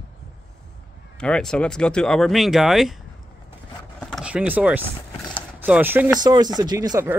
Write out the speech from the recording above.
All right, so let's go to our main guy, Shringasaurus. So Shringasaurus is a genus of